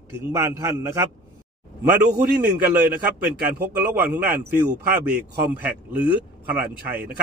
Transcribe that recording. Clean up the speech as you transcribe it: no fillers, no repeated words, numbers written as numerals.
ถึงบ้านท่านนะครับ มาดูคู่ที่ 1 กันเลยนะครับ เป็นการพบกันระหว่างทางด้านฟิลผ้าเบรกคอมแพคหรือพรัญชัยนะครับ